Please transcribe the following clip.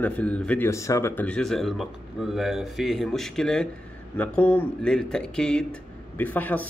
في الفيديو السابق الجزء فيه مشكلة، نقوم للتأكيد بفحص.